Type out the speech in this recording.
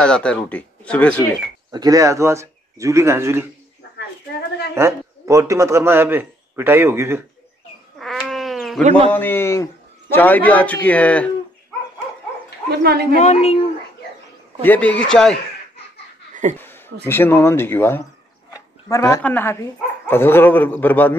आ जाता है रोटी सुबह सुबह। अकेले आया तो आज। जूली कहाँ है? जूली है? पोटी मत करना यहाँ पे, पिटाई होगी फिर। Good morning. चाय भी आ चुकी है। Good morning. Morning. ये पिएगी चाय। मिशन नोनन जी की वाह बर्बाद करना है। कदर करो बर्बाद।